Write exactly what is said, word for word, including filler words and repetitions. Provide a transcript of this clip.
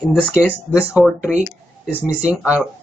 In this case, this whole tree is missing our